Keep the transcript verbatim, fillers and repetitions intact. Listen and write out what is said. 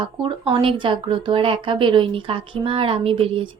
ঠাকুর অনেক জাগ্রত, আর একা বেরোয়নি, কাকিমা আর আমি বেরিয়েছি।